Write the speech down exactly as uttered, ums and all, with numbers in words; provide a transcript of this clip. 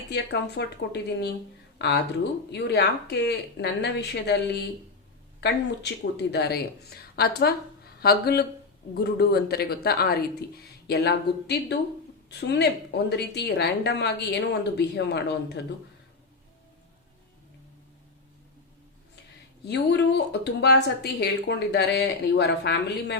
ರೀತಿಯ ಕಂಫರ್ಟ್ ಕೊಟ್ಟಿದ್ದೀನಿ, ಆದರೂ ಇವ್ರು ಯಾಕೆ ನನ್ನ ವಿಷಯದಲ್ಲಿ ಕಣ್ಮುಚ್ಚಿ ಕೂತಿದ್ದಾರೆ? ಅಥವಾ ಹಗಲು ಗುರುಡು ಅಂತಾರೆ ಗೊತ್ತಾ, ಆ ರೀತಿ ಎಲ್ಲ ಗೊತ್ತಿದ್ದು ಸುಮ್ಮನೆ ಒಂದು ರೀತಿ ರ್ಯಾಂಡಮ್ ಆಗಿ ಏನೋ ಒಂದು ಬಿಹೇವ್ ಮಾಡುವಂಥದ್ದು. ಇವರು ತುಂಬಾ ಸತಿ ಹೇಳ್ಕೊಂಡಿದ್ದಾರೆ, ಇವರ ಫ್ಯಾಮಿಲಿ.